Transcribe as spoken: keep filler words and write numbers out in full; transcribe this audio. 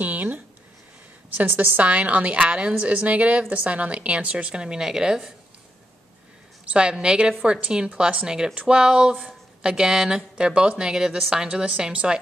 Since the sign on the addends is negative, the sign on the answer is gonna be negative. So I have negative fourteen plus negative twelve. Again, they're both negative, the signs are the same, so I